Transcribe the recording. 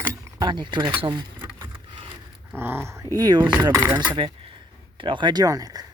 A niektóre są. O, i już zrobiłem sobie trochę dzionek.